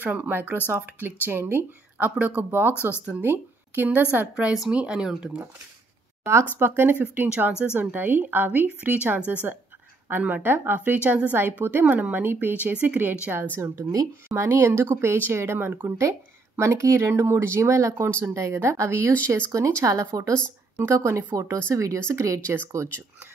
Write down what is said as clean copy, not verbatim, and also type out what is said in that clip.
From Microsoft click చేయండి. అప్పుడు ఒక బాక్స్ వస్తుంది, కింద సర్ప్రైజ్ మీ అని ఉంటుంది. బాక్స్ పక్కనే 15 ఛాన్సెస్ ఉంటాయి, అవి ఫ్రీ ఛాన్సెస్ అనమాట. ఆ ఫ్రీ ఛాన్సెస్ అయిపోతే మనం మనీ పే చేసి క్రియేట్ చేయాల్సి ఉంటుంది. మనీ ఎందుకు పే చేయడం అనుకుంటే మనకి 2-3 జీమెయిల్ అకౌంట్స్ ఉంటాయి కదా, అవి యూజ్ చేసుకొని చాలా ఫొటోస్, ఇంకా కొన్ని photos, videos create చేసుకోవచ్చు.